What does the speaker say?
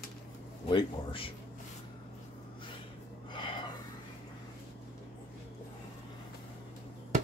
Lake Marsh.